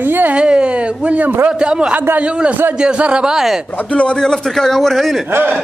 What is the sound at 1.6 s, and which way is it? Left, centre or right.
A man's voice, right.